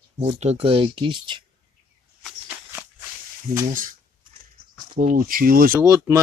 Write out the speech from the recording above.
Вот такая кисть у нас получилась. Вот